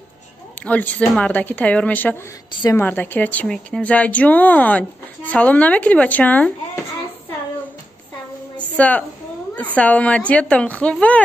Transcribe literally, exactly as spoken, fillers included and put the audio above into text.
Оли чизои мардакӣ тайёр меша. Чизои мардакиро чӣ мекунем? Зайҷон, салом намекунӣ, бачам? Саломатиятон хуба?